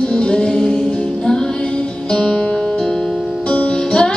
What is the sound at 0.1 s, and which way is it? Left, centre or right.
Music, left.